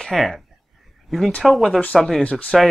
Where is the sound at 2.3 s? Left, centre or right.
Left.